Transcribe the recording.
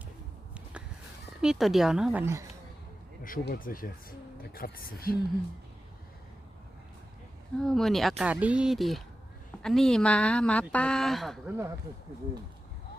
มีตัวเดียวเนาะบัดนี้ Er schubbert sich jetzt. Der kratzt sich. เออมื้อนี้อากาศดีดี อันนี้หมาป่า Mit meiner Brille hat es gesehen.